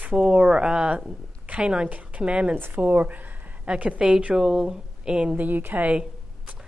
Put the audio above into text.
Four canine commandments for a cathedral in the UK.